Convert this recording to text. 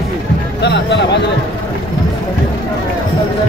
चला चला बाजूला.